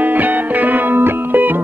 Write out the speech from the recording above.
(no speech)